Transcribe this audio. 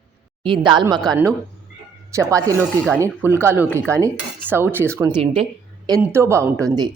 ఈ దాల్ మఖాన్ను చపాతీలోకి కానీ ఫుల్కాలోకి కానీ సర్వ్ చేసుకుని తింటే ఎంతో బాగుంటుంది.